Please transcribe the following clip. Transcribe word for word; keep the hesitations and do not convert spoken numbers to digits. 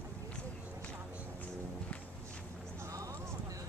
I use it for shopping. Oh,